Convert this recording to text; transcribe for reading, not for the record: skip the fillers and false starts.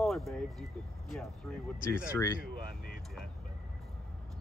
Smaller bags, you could, yeah, three would be. Do three. Two on these yet, but.